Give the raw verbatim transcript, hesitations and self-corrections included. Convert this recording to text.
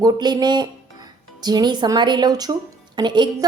ગોટલીને ઝીણી સમારી લઉં છું અને એકદમ.